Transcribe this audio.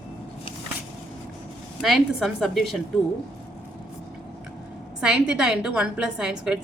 Ninth sum, subdivision 2. Sin theta into 1 plus sin square.